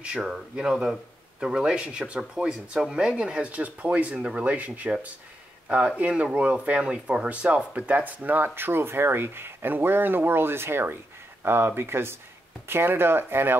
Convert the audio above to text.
You know, the relationships are poisoned. So Meghan has just poisoned the relationships in the royal family for herself, but that's not true of Harry. And where in the world is Harry? Because Canada and